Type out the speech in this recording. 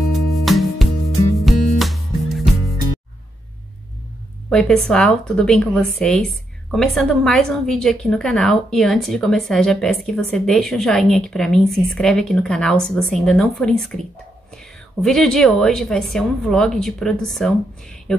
Oi pessoal, tudo bem com vocês? Começando mais um vídeo aqui no canal e antes de começar já peço que você deixe um joinha aqui pra mim, se inscreve aqui no canal se você ainda não for inscrito. O vídeo de hoje vai ser um vlog de produção. Eu